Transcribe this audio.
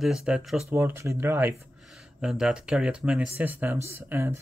This is the trustworthy drive that carried many systems, and